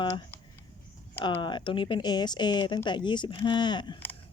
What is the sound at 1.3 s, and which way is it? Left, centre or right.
Speech, left.